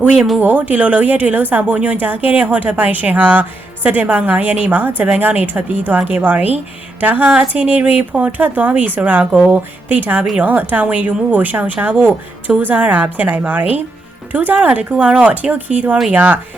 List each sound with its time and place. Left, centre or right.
0.3 s speech: right
9.5 s speech: right